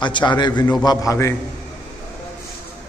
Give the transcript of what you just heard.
Acharya Vinoba Bhave.